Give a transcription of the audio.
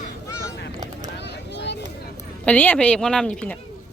ไปเรียกพระเอกหมอลำอยู่พี่น่ะ.